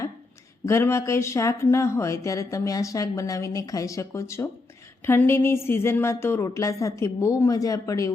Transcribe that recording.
ઘરમાં કંઈ શાક ન હોય ત્યારે તમે આ શાક બનાવીને ખાઈ શકો છો. ઠંડીની સિઝનમાં તો રોટલા સાથે બહુ મજા પડે.